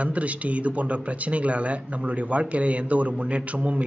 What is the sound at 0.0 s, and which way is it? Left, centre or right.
A man's voice, right.